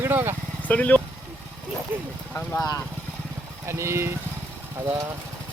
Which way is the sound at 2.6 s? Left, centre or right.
Left.